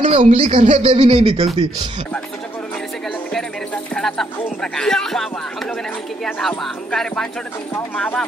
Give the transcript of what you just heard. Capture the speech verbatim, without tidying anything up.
में उंगली करने पे भी नहीं निकलती। सोचो करो मेरे से गलत करे, मेरे साथ खड़ा था ओम प्रकाश। वाह वाह, हम लोगों ने मिलके किया धावा, हम कारे पांच छोटे तुम खाओ मावा।